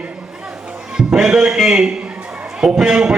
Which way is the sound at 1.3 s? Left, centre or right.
Centre.